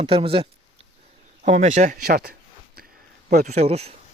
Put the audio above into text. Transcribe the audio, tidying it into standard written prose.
Mantarımızı. Ama meşe şart. Boletus aureus.